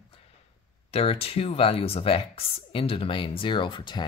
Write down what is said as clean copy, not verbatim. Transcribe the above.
There are two values of x in the domain 0 for 10.